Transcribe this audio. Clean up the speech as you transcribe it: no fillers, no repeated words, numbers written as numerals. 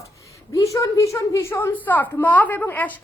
ভীষণ ভীষণ ভীষণ সফট। মভ এবং অ্যাশ।